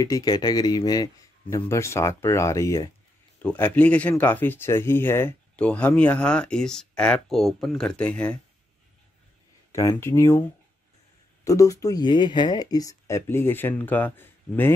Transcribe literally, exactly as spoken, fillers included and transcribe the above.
Category में number सात पर आ रही है। तो एप्लीकेशन काफ़ी सही है। तो हम यहाँ इस ऐप को ओपन करते हैं, कंटिन्यू। तो दोस्तों ये है इस एप्लीकेशन का मेन।